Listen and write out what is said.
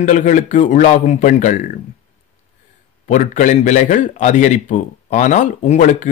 சுண்டல்களுக்கு உள்ளாகும் பெண்கள். பொருட்களின் விலைகள் அதிகரிப்பு, ஆனால் உங்களுக்கு.